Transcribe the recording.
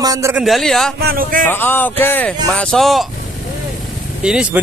Aman terkendali ya. Aman, oke. Oke, masuk. Ini sebenarnya.